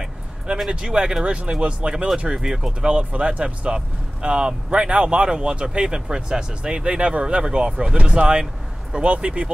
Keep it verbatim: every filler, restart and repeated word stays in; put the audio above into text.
And I mean, the G-Wagon originally was like a military vehicle developed for that type of stuff. Um, right now, modern ones are pavement princesses. They, they never, never go off-road. They're designed for wealthy people.